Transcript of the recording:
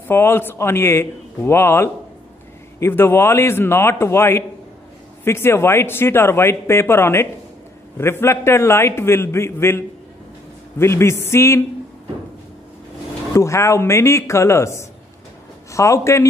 Falls on a wall. If the wall is not white, fix a white sheet or white paper on it. Reflected light will be seen to have many colors. How can